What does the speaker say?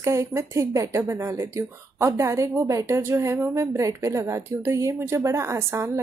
एक मैं thick batter बना लेती हूँ और डायरेक्ट वो बैटर जो है वो मैं ब्रेड पे लगाती हूँ। तो ये मुझे बड़ा आसान।